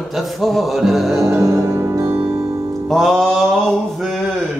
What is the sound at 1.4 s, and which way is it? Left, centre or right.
Music, right.